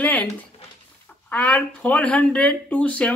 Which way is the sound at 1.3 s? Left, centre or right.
Centre.